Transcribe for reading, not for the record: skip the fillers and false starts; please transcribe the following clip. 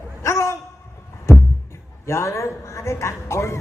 นั่งลง อย่านะ มาด้วยกัน คน